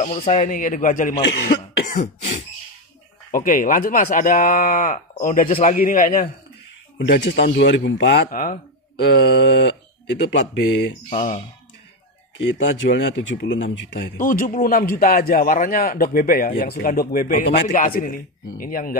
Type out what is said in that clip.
Menurut saya ini nego aja 55. Oke, lanjut Mas, ada Honda Jazz lagi nih kayaknya. Honda Jazz tahun 2004. Itu plat B. Kita jualnya 76 juta itu. 76 juta aja. Warnanya dok bebek ya, yang suka dok bebek tapi nggak asin ini. Ini yang